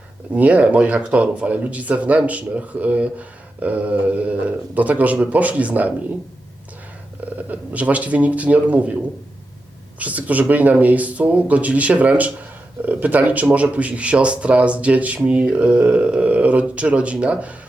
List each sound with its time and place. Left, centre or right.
0.3 s a man's voice: centre
7.3 s a man's voice: centre